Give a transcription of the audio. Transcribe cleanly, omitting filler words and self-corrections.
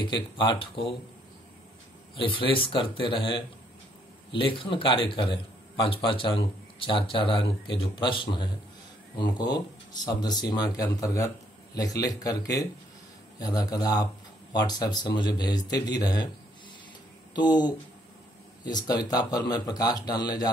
एक एक पाठ को रिफ्रेश करते रहें, लेखन कार्य करें। 5-5 अंक, 4-4 अंक के जो प्रश्न हैं उनको शब्द सीमा के अंतर्गत लिख लिख करके यदा कदा आप व्हाट्सएप से मुझे भेजते भी रहें। तो इस कविता पर मैं प्रकाश डालने जा।